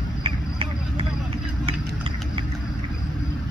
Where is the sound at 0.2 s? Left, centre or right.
Right.